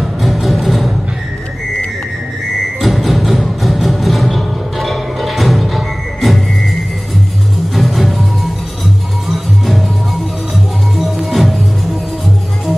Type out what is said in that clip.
(no speech)